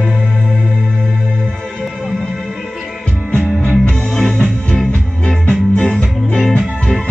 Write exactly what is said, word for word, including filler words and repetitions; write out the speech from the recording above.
(no speech)